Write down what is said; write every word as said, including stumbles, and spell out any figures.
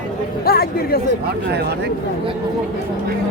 একদিন গেছে। অনেক।